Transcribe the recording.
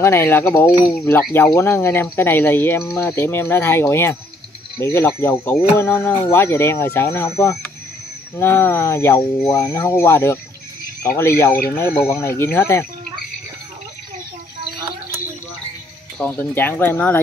Cái này là cái bộ lọc dầu của nó nghe anh em. Cái này là em tiệm em đã thay rồi ha. Bị cái lọc dầu cũ nó quá trời đen rồi, sợ nó không có, nó dầu nó không có qua được. Còn cái ly dầu thì mấy bộ phận này zin hết ha. Còn tình trạng của em nó là.